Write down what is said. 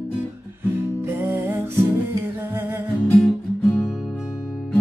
Père ses rêves.